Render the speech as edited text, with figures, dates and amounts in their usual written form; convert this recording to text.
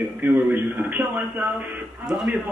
Okay, where would you hunt? Kill myself. Zombie.